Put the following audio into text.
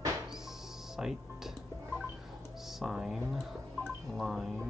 Sight, sign, line.